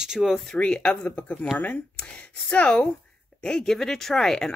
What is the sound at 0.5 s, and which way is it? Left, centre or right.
Speech, left.